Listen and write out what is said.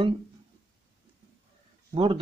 Burada.